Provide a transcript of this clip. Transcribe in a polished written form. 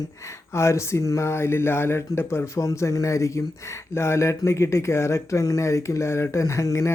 ആ ഒരു സിനിമ, അതിൽ ലാലേട്ടന്റെ പെർഫോമൻസ് എങ്ങനെയായിരിക്കും, ലാലേട്ടന് കിട്ടിയ ക്യാരക്ടർ എങ്ങനെയായിരിക്കും, ലാലേട്ടൻ എങ്ങനെ.